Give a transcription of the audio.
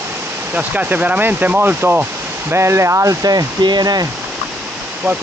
Cascate veramente molto belle, alte, piene.